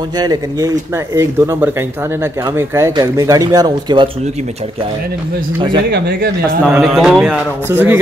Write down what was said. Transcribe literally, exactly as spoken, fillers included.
पहुंचा है, लेकिन ये इतना एक दो नंबर का इंसान है ना कि हमें कहा है कि मैं गाड़ी में आ रहा हूँ, उसके बाद सुजुकी में चढ़ के आया है। मैंने मैं सुजुकी नहीं कहा, मैंने कहा मैं अस्सलाम वालेकुम। मैं आ रहा हूँ। सुजुकी।